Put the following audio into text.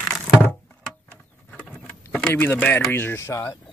Maybe the batteries are shot.